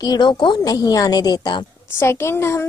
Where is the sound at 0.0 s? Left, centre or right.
Left.